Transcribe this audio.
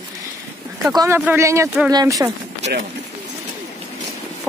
В каком направлении отправляемся? Прямо.